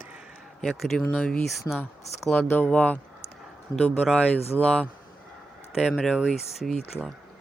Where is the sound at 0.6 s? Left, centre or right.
Centre.